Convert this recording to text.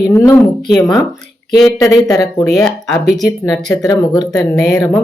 இன்னும் முக்கியமாக கேட்டதை தரக்கூடிய அபிஜித் நட்சத்திர முகூர்த்த நேரமும்.